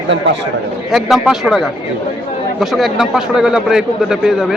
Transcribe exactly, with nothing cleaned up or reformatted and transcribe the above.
একদম পাঁচশো টাকা। একদম পাঁচশো টাকা। দর্শক, একদম পাঁচশো টাকা হলে আপনারা এই কবুতরটা পেয়ে যাবেন।